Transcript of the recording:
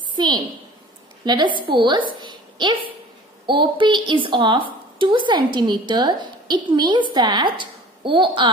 Same. Let us suppose if OP is of 2 cm, it means that OR